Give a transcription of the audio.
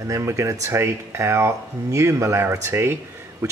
And then we're going to take our new molarity, which